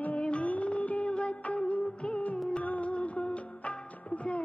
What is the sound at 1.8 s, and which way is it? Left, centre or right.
Music of bollywood, left.